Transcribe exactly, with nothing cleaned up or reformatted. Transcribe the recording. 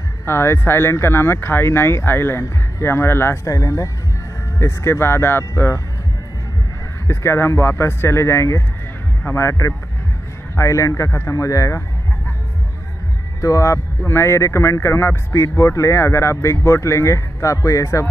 आ, इस आइलैंड का नाम है खाई नाई आइलैंड। ये हमारा लास्ट आइलैंड है। इसके बाद आप इसके बाद हम वापस चले जाएंगे, हमारा ट्रिप आइलैंड का ख़त्म हो जाएगा। तो आप, मैं ये रिकमेंड करूँगा आप स्पीड बोट लें। अगर आप बिग बोट लेंगे तो आपको ये सब।